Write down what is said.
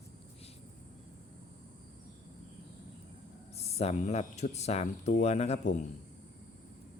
สำหรับชุด 3 ตัวนะครับผม